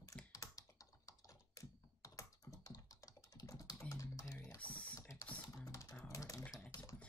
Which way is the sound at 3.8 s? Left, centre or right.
Left.